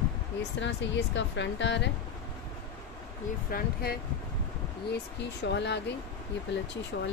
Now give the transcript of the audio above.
ये इस तरह से ये इसका फ्रंट आ रहा है, ये फ्रंट है, ये इसकी शॉल आ गई, ये पलच्छी शॉल।